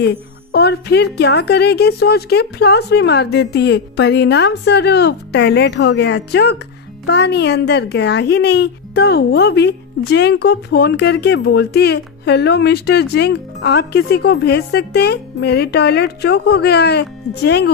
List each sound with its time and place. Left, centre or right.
0.0 s a child's voice: left